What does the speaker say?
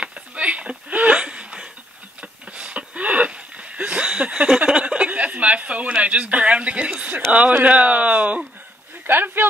That's my phone I just ground against the Oh no. Kind of feels